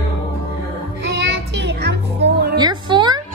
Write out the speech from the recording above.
Hi, Auntie. I'm 4. You're 4?